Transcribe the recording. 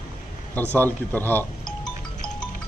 हर साल की तरह।